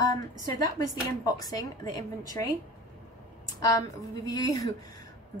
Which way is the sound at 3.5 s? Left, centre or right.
Centre.